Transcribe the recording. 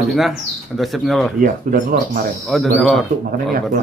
Betina udah siap nelor. Iya, sudah nelor kemarin. Oh, udah nelor. Satu, makanya ini.